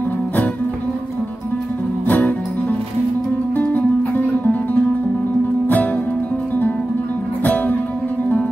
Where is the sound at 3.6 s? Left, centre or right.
Left.